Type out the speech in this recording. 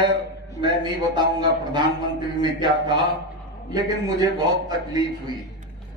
मैं नहीं बताऊंगा प्रधानमंत्री ने क्या कहा, लेकिन मुझे बहुत तकलीफ हुई।